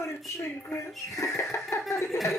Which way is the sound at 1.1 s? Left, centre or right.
Left.